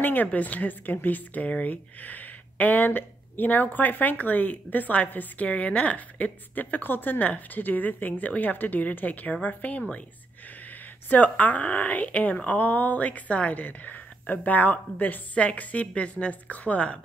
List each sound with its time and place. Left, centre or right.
0.0 s speech: left
11.1 s speech: left